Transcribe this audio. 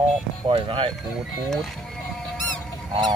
ปล่อยมาให้ปูดปูด อ๋อ